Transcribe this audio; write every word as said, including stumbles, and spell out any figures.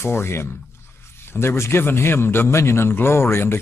Before him. And there was given him dominion and glory and a